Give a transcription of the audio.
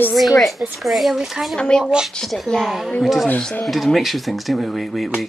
Script. The script. Yeah, we kind of And we watched it, yeah. We did a mixture of things, didn't we? We